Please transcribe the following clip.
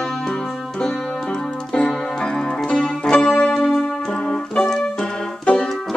(no speech)